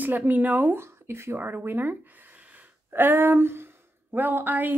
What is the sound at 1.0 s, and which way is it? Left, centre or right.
Speech, right.